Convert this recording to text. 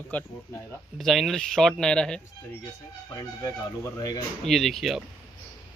Short Naira, designer short Naira है। इस तरीके से front back all over रहेगा। ये देखिए आप।